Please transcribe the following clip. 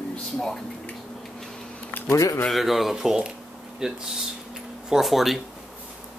Small computers. We're getting ready to go to the pool. It's 4:40.